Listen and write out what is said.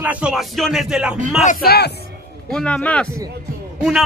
Las ovaciones de las masas. Una más. Una.